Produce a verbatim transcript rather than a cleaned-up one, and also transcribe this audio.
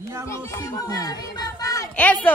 Diablo cinco. Eso.